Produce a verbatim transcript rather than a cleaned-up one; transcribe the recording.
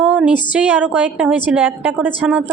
নিশ্চয়ই আরও কয়েকটা হয়েছিল, একটা করে ছানা তো।